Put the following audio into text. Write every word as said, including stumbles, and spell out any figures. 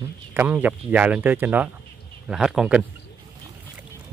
Cắm dọc dài lên tới trên đó là hết con kinh.